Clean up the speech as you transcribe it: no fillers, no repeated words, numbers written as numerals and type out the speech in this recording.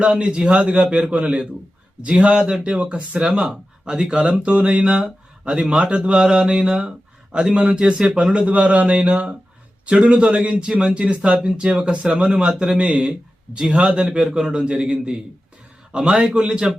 జిహాద్గా పేర్కొనలేదు. జిహాద్ అంటే ఒక శ్రమ. అది కలంతోనైనా, అది మాట ద్వారానైనా, అది మనం చేసే పనుల ద్వారానైనా చెడును తొలగించి మంచిని స్థాపించే ఒక శ్రమను మాత్రమే జిహాద్ అని పేర్కొనడం జరిగింది. అమాయకుల్ని